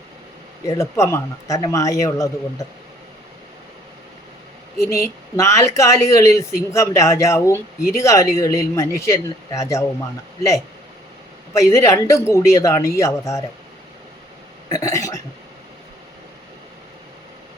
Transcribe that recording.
എളുപ്പമാണ്, തന്നെ മായയുള്ളത് കൊണ്ട്. ഇനി നാൽക്കാലികളിൽ സിംഹം രാജാവും ഇരുകാലികളിൽ മനുഷ്യൻ രാജാവുമാണ് അല്ലേ? അപ്പം ഇത് രണ്ടും കൂടിയതാണ് ഈ അവതാരം.